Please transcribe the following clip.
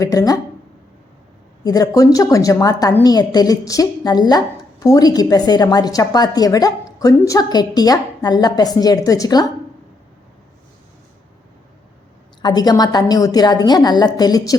விட்டுருங்க. இதில் கொஞ்சம் கொஞ்சமாக தண்ணியை தெளித்து நல்லா பூரிக்கு பிசைகிற மாதிரி சப்பாத்தியை விட கொஞ்சம் கெட்டியாக நல்லா பிசைஞ்சு எடுத்து வச்சுக்கலாம். அதிகமாக தண்ணி ஊற்றிடாதீங்க, நல்லா தெளித்து.